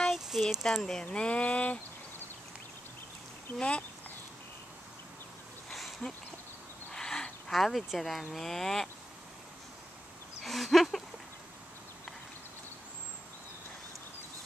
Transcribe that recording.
いって言えたんだよね。ね。食べちゃダメ。